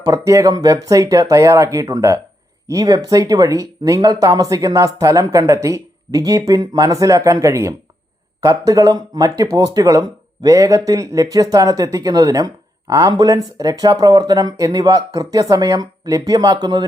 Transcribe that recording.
പ്രത്യേകം വെബ്സൈറ്റ് തയ്യാറാക്കിയിട്ടുണ്ട്. ഈ വെബ്സൈറ്റ് വഴി നിങ്ങൾ താമസിക്കുന്ന സ്ഥലം കണ്ടെത്തി ഡിജിപിൻ മനസ്സിലാക്കാൻ കഴിയും. കത്തുകളും മറ്റ് പോസ്റ്റുകളും വേഗത്തിൽ ലക്ഷ്യസ്ഥാനത്തെത്തിക്കുന്നതിനും ആംബുലൻസ്, രക്ഷാപ്രവർത്തനം എന്നിവ കൃത്യസമയം ലഭ്യമാക്കുന്നതിനും.